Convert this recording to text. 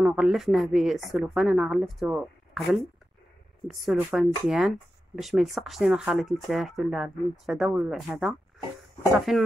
غلفناه بالسلوفان، أنا غلفته قبل بالسلوفان مزيان باش ما يلصقش لينا الخليط لتحت ولا نتفاداو هذا. صافي.